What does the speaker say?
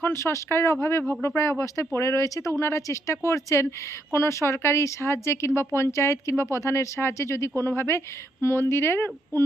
এখন সংস্কারের অভাবে ভগ্নপ্রায় অবস্থায় পড়ে রয়েছে। তো ওনারা চেষ্টা করছেন কোনো সরকারি সাহায্যে কিংবা পঞ্চায়েত কিংবা প্রধানের সাহায্যে যদি কোনোভাবে মন্দিরের।